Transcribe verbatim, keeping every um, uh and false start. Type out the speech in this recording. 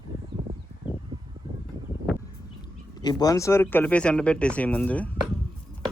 ఈ బోన్స్ వరకు కలిపేసి ఎండబెట్టేసి ముందు.